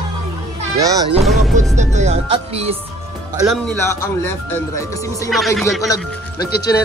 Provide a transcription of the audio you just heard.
Yan, yung mga footstep na yan, at least, alam nila ang left and right. Kasi minsan yung mga kaibigan ko, nagchichinelas.